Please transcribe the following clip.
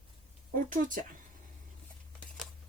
Uczucia.